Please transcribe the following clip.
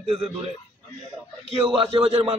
দূরে কেউ আশেপাশের মানুষ।